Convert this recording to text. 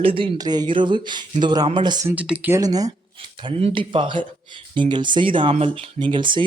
அழுது இன்றைய இரவு இந்த ஒரு அமலை செஞ்சுட்டு கேளுங்க. கண்டிப்பாக நீங்கள் செய்த அமல், நீங்கள் செய்த.